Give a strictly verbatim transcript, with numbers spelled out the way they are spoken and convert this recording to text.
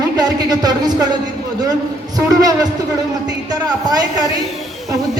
ಗಣಿಗಾರಿಕೆಗೆ ತೊಡಗಿಸ್ಕೊಳ್ಳೋದಿರ್ಬೋದು, ಸುಡುವ ವಸ್ತುಗಳು ಮತ್ತು ಇತರ ಅಪಾಯಕಾರಿ. ಉದ್ಯಮ.